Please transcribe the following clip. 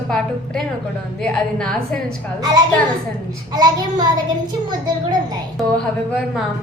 పాటు ప్రేమ కూడా ఉంది. అది నా సైడ్ నుంచి కాదు, తన సైడ్ నుంచి. అలాగే మా దగ్గర నుంచి ముద్దులు కూడా ఉన్నాయి. సో హవెవర్ మా